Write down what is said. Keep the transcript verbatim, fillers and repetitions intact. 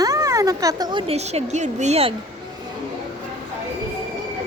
Ah, nakatuod eh siya gyud buyag.